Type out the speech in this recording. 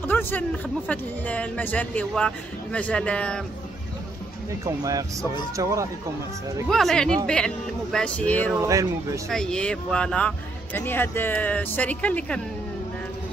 نقدروا نخدموا في هذا المجال اللي هو المجال e-commerce، حتى هو راه e-commerce هذاك. voilà، يعني البيع المباشر. والغير المباشر. اي voilà، يعني هاد الشركة اللي كان.